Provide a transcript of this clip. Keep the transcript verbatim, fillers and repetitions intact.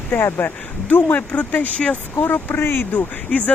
Тебе. Думай про те, що я скоро прийду і за.